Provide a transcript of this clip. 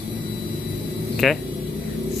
Oke.